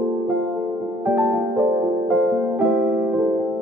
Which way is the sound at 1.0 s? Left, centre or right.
Centre.